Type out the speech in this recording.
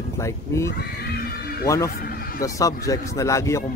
Like me. One of the subjects na lagi akong